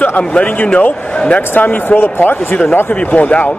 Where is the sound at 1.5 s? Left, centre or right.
Left.